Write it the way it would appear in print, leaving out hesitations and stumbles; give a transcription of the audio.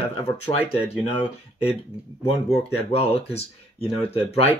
Have ever tried that, you know it won't work that well because, you know, the bright